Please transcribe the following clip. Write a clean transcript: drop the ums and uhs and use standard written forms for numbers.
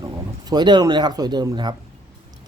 สวยเดิมเลยนะครับ สวยเดิมเลยครับ